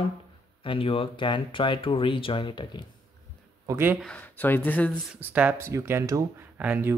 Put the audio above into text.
And you can try to rejoin it again. Okay, so this is steps you can do, and you